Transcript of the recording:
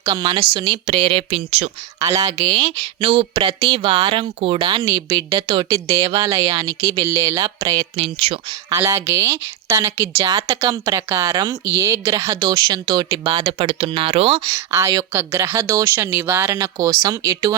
మనసుని ప్రేరేపించు. అలాగే నువ్వు ప్రతి వారం కూడా నీ బిడ్డతోటి దేవాలయానికి వెళ్ళేలా ప్రయత్నించు. అలాగే తనకి జాతకం ప్రకారం ఏ గ్రహ దోషంతో బాధపడుతున్నారో ఆ యొక్క గ్రహ దోష నివారణ కోసం ఎటువంటి